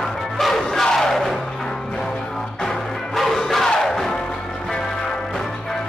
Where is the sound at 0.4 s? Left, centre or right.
Centre.